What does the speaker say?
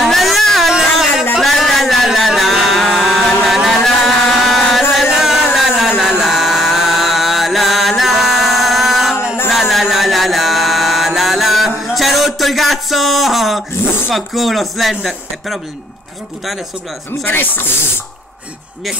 C'è rotto il cazzo! Vaffanculo, Slender. E però sputare sopra. Non mi interessa.